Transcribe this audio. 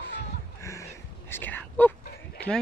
Let's get out. Ooh,